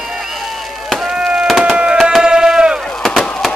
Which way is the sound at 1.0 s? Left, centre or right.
Right.